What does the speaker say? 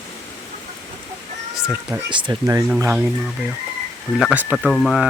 Start na rin ng hangin mga bayo. Maglakas pa to mga.